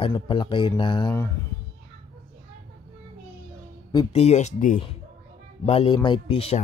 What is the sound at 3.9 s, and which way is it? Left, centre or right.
Speech, left.